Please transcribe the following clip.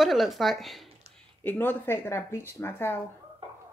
What it looks like. Ignore the fact that I bleached my towel.